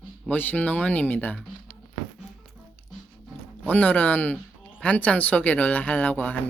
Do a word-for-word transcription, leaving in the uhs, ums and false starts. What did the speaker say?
모심농원입니다. 오늘은 반찬 소개를 하려고 합니다.